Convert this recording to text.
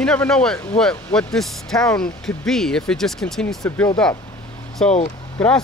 You never know what this town could be if it just continues to build up. So, gracias.